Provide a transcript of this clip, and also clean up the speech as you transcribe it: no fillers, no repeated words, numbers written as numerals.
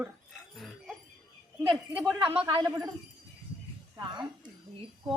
இந்த இதை போட்டுட்டு அம்மா காதுல போட்டுடு.